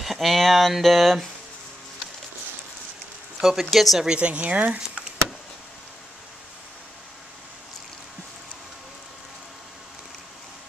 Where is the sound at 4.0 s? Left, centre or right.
Centre.